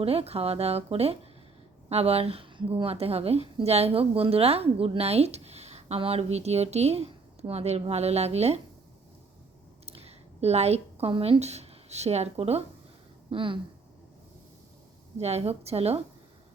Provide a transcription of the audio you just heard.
করে খাওয়া দাওয়া করে আবার ঘুমাতে হবে। যাই হোক বন্ধুরা, গুড নাইট। আমার ভিডিওটি তোমাদের ভালো লাগলে like, comment, share করো। যাই হোক, চলো।